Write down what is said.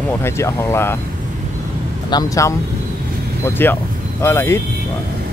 1-2 triệu hoặc là 500, 1 triệu hơi là ít.